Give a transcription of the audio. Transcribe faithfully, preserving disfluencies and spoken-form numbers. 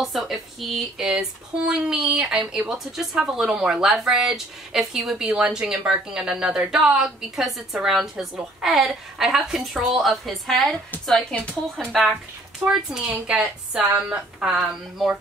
So if he is pulling me, I'm able to just have a little more leverage. If he would be lunging and barking at another dog, because it's around his little head, I have control of his head, so I can pull him back towards me and get some um, more